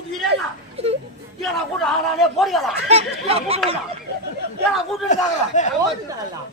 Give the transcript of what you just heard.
ஏன்னா கூட்டம் ஆனாலே போடுங்களா? ஏன் கூட்டு ஏன்னா கூட்டு இருக்காங்களா?